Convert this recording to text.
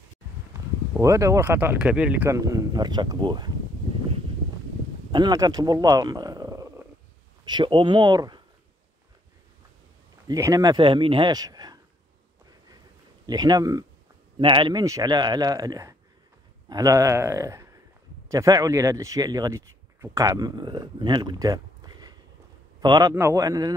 وهذا هو الخطأ الكبير اللي كنرتكبوه، أننا كنطلبوا الله شي أمور اللي حنا ما فاهمينهاش، اللي حنا ما عالمينش على تفاعل ديال هاد الأشياء اللي غادي توقع من هنا لقدام. فغرضنا هو أننا.